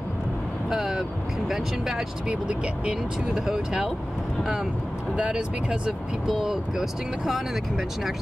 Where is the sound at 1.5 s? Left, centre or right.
Centre.